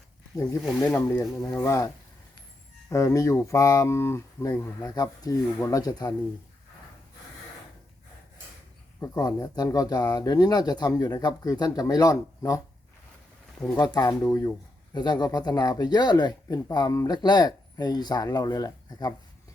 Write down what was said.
อย่างที่ผมได้นำเรียนนะครับว่า มีอยู่ฟาร์มหนึ่งนะครับ ที่อุบลราชธานี เมื่อก่อนเนี่ยท่านก็จะเดี๋ยวนี้น่าจะทำอยู่นะครับ คือท่านจะไม่ร่อนเนาะ ผมก็ตามดูอยู่แล้วท่านก็พัฒนาไปเยอะเลย เป็นฟาร์มแรก ๆ ในอีสานเราเลยแหละนะครับ